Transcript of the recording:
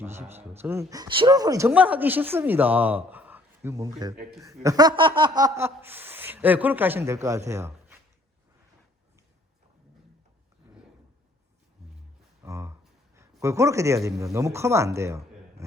주십시오. 저는 싫은 소리 정말 하기 싫습니다. 이거 뭔가요? 네, 그렇게 하시면 될 것 같아요. 그렇게 돼야 됩니다. 너무 크면 안 돼요.